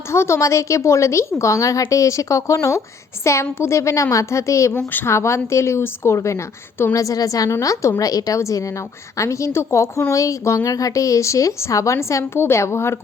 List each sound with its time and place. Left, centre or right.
0.1 s a woman's voice: left
6.9 s a woman's voice: left